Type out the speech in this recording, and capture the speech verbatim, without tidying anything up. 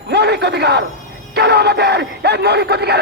মৌলিক অধিকার। কেন আমাদের এই মৌলিক অধিকার?